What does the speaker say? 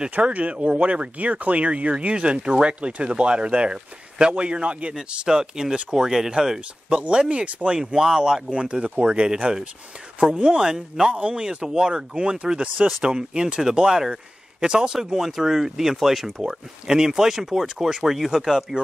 Detergent or whatever gear cleaner you're using directly to the bladder there. That way you're not getting it stuck in this corrugated hose. But let me explain why I like going through the corrugated hose. For one, not only is the water going through the system into the bladder, it's also going through the inflation port. And the inflation port is, of course, where you hook up your